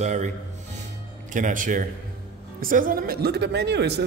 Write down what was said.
Sorry, cannot share. It says on the look at the menu. It says.